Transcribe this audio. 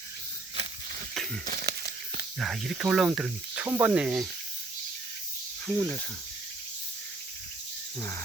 이렇게. 야, 이렇게 올라온 데는 처음 봤네. 한 군데서. 와.